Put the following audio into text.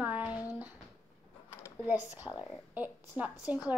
Mine, this color. It's not the same color.